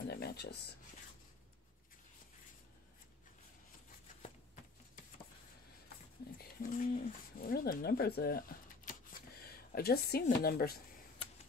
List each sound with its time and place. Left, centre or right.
0.1 s speech: left
6.3 s speech: left